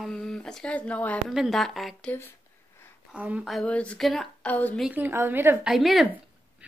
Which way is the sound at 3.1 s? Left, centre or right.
Centre.